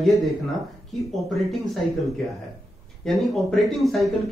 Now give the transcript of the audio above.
ये देखना कि ऑपरेटिंग साइकिल क्या है, यानी ऑपरेटिंग साइकिल।